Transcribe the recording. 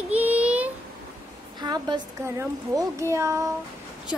हाँ बस गरम हो गया।